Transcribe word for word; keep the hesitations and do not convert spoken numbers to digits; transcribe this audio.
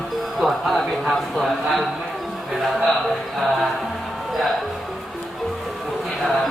สวดพระอภิธรรมสวด เวลาเก้านาฬิกา จะ อุทิศ